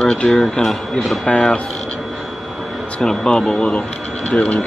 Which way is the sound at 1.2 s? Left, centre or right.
Left.